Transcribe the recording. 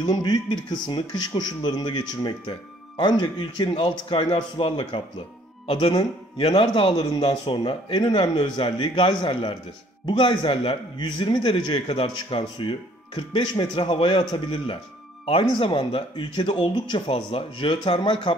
Yılın büyük bir kısmını kış koşullarında geçirmekte. Ancak ülkenin altı kaynar sularla kaplı. Adanın yanardağlarından sonra en önemli özelliği gayzerlerdir. Bu gayzerler 120 dereceye kadar çıkan suyu 45 metre havaya atabilirler. Aynı zamanda ülkede oldukça fazla jeotermal